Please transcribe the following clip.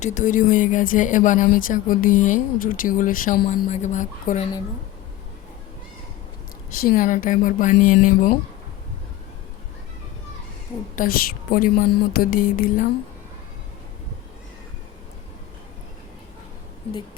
রুটি তৈরি হয়ে গেছে। এবার আমি চাকু দিয়ে রুটিগুলো সমান ভাগে ভাগ করে নেব। সিঙ্গারাটা এবার বানিয়ে নেব। পুরটা পরিমাণ মতো দিয়ে দিলাম। দেখতে।